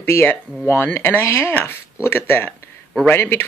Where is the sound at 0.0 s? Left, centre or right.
Left.